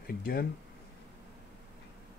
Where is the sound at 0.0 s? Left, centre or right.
Left.